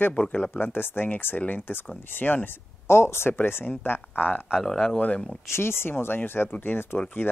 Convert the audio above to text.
Porque la planta está en excelentes condiciones. O se presenta a lo largo de muchísimos años, o sea, tú tienes tu orquídea.